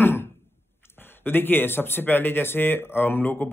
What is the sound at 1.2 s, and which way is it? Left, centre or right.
Speech, left.